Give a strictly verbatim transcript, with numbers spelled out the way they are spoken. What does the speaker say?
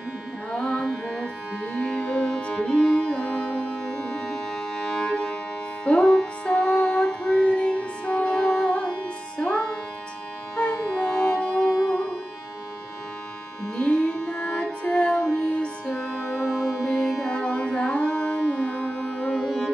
On the fields below, folks are crooning songs soft and low. Need not tell me so, because I know.